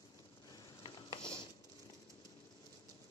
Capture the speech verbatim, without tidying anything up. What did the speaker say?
(no speech)